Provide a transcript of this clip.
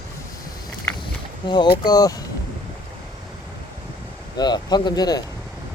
옥가. 야, 방금 전에.